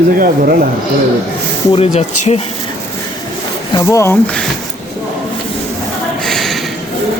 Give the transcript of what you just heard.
পড়ে যাচ্ছে এবং।